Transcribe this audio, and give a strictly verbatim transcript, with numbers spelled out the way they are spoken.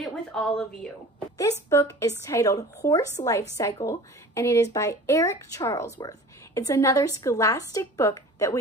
It with all of you. This book is titled Horse Life Cycle, and it is by Eric Charlesworth. It's another scholastic book that we